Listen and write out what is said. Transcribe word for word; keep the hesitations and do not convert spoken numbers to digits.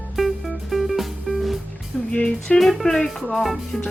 위에 칠리 플레이크가 진짜.